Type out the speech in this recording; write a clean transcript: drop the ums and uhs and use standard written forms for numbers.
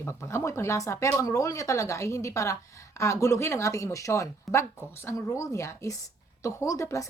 Ibang pang-amoy, panglasa. Pero ang role niya talaga ay hindi para guluhin ang ating emosyon. Bagkus, ang role niya is to hold the placenta.